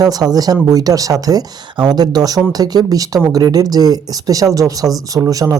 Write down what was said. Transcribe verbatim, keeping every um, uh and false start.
Suggestion বইটার সাথে আমাদের দশম থেকে বিশতম গ্রেডের যে special job solution.